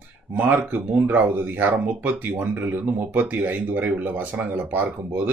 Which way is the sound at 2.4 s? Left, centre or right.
Right.